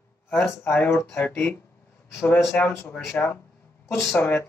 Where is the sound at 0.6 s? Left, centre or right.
Left.